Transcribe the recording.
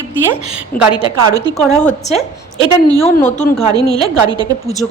দিয়ে গাড়িটাকে আরতি করা হচ্ছে। এটা নিয়ম, নতুন গাড়ি নিলে গাড়িটাকে পুজো।